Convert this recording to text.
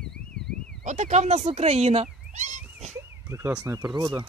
Отака в нас Україна. Прекрасная природа.